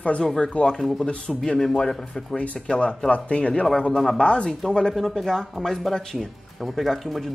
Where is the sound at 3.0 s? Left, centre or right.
Left.